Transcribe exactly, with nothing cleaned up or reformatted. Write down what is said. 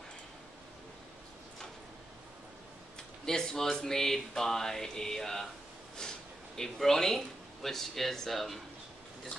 This was made by a, uh, a brony, which is um, this.